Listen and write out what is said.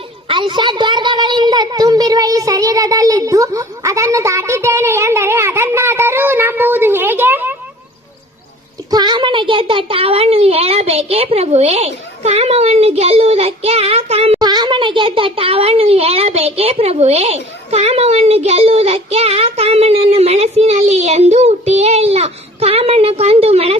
ಅರಿಷಡ್ವರ್ಗಗಳಿಂದ ತುಂಬಿರುವ ಈ ಶರೀರದಲ್ಲಿದ್ದು ಅದನ್ನು ದಾಟಿದ್ದೇನೆ ಎಂದರೆ ಅದನ್ನಾದರೂ ನಂಬುವುದು ಹೇಗೆ? ಕಾಮನ ಗೆದ್ದ ಟಾವನ್ನು ಹೇಳಬೇಕೇ ಪ್ರಭುವೇ? ಕಾಮವನ್ನು ಗೆಲ್ಲುವುದಕ್ಕೆ ಆ ಕಾಮನ ಗೆದ್ದ ಟಾವನ್ನು ಹೇಳಬೇಕೇ ಪ್ರಭುವೇ? ಕಾಮವನ್ನು ಗೆಲ್ಲುವುದಕ್ಕೆ ಆ ಕಾಮನನ್ನ ಮನಸ್ಸಿನಲ್ಲಿ ಎಂದೂ ಹುಟ್ಟಿಯೇ ಇಲ್ಲ. ಕಾಮನ ಕೊಂದು ಮನಸ್ಸಿನ.